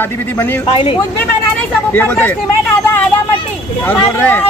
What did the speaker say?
आधी बीधी बनी। कुछ भी बना नहीं, सब ऊपर से सीमेंट आधा आधा मट्टी। और बोल रहे हैं।